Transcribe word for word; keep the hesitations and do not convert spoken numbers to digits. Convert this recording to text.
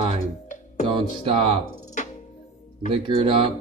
Don't stop. Liquored up.